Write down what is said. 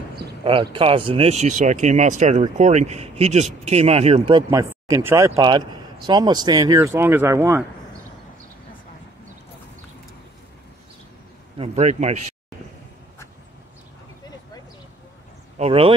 caused an issue, so I came out and started recording. He just came out here and broke my fucking tripod. So I'm gonna stand here as long as I want. That's fine. And break my shit. Oh, really?